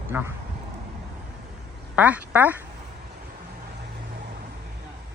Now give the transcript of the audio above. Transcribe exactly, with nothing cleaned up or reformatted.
เนาะ ไปไป.